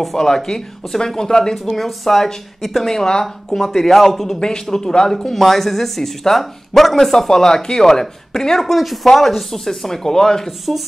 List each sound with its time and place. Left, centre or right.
0.0 s speech: centre